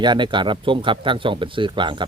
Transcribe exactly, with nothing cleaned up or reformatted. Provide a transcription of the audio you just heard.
ญาตในการรับชมครับทางช่องเป็นสื่อกลางครับ